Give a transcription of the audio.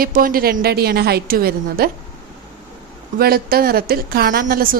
0.2 അടിയാണ് ഹൈറ്റ് വരുന്നത്. വെളുത്ത നിറത്തിൽ കാണാൻ നല്ല